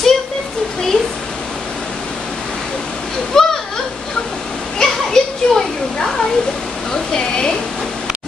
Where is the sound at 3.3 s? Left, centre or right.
Centre.